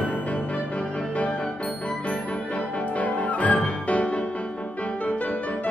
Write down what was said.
(no speech)